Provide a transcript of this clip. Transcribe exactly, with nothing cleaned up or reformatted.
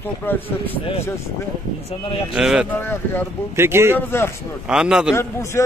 Toprağı işte pislik içerisinde. İnsanlara yakışmıyor. Evet. İnsanlara yak- yani bu Peki- Konya'mıza yakışmıyor. Anladım. Ben Bursa'ya